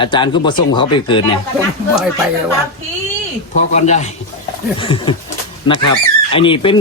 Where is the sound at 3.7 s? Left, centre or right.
Centre.